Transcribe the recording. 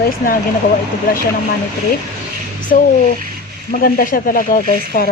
Guys, na ginagawa ito pala siya ng money tree. So, maganda siya talaga, guys, para